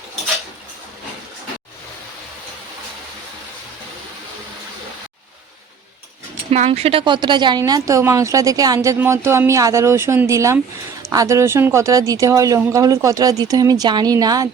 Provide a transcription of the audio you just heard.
মাংসটা কতটা জানি না, তো মাংসটা দেখে আন্দাজ মতো আমি আদা রসুন দিলাম। আদা রসুন কতটা দিতে হয়, লঙ্কা হলুদ কতটা দিতে হয় আমি জানি না।